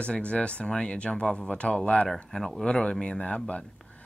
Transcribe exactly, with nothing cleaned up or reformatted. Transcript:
Doesn't exist, then why don't you jump off of a tall ladder? I don't literally mean that, but.